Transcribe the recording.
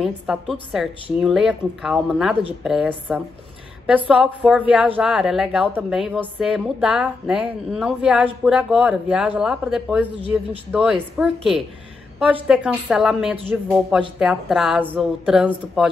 Está tudo certinho, leia com calma, nada de pressa. Pessoal que for viajar, é legal também você mudar, né? Não viaje por agora, viaja lá para depois do dia 22. Por quê? Pode ter cancelamento de voo, pode ter atraso, o trânsito pode